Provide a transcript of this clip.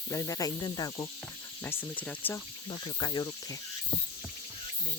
열매가 익는다고 말씀을 드렸죠. 한번 볼까요? 요렇게. 네.